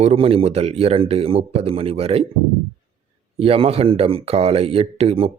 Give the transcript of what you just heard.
1 மணி முதல் 2:30 மணி வரை. யமகண்டம் காலை 8.